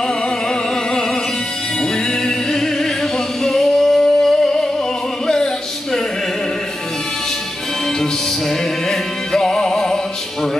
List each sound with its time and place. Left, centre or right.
2.2 s singing: centre
5.2 s music: centre
9.3 s music: centre